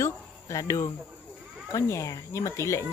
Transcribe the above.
Trước là đường có nhà, nhưng mà tỷ lệ.